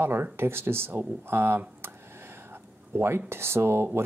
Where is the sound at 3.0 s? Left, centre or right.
Right.